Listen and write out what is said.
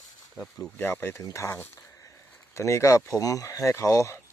ก็ปลูกยาวไปถึงทาง ตอนนี้ก็ผมให้เขา